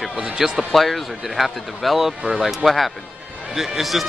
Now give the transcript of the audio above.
Was it just the players, or did it have to develop, or like what happened? It's just